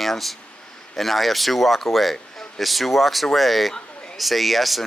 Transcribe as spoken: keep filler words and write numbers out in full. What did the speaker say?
Hands. And now have Sue walk away. As Sue walks away, say yes and.